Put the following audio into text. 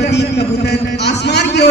प्रतीक कबूतर आसमान की ओर।